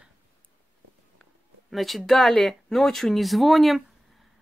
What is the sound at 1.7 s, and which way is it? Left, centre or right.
Speech, centre.